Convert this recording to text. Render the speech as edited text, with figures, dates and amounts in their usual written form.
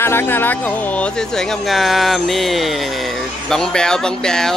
น่ารักน่ารักโอ้โหสวยๆงามๆนี่ บังแบวบังแบว.